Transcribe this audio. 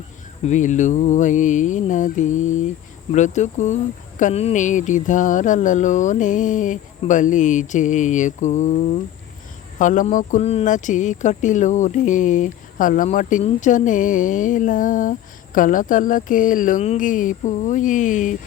విలువైనది. బ్రతుకు కన్నీటి ధారలలోనే బలి చేయకు. అలముకున్న చీకటిలోనే అలమటించనేలా, కలతలకే లొంగిపోయి.